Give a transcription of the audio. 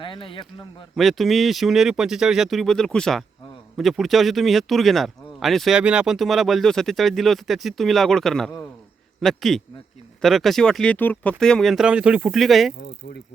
नाही नाही, एक नंबर. म्हणजे तुम्ही शिवनेरी 45 या तुरीबद्दल खुश आहात? हो. म्हणजे पुढच्या वर्षी तुम्ही हे तूर घेणार? हो. आणि सोयाबीन आपण तुम्हाला बलदेव 47 दिलं होतं, त्याची तुम्ही लागवड करणार? हो. नक्की? नक्की नक्की. तर कशी वाटली ही तूर? फक्त हे यंत्रामध्ये थोडी फुटली का हे? हो, थोडी.